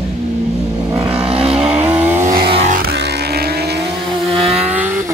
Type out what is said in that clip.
(no speech)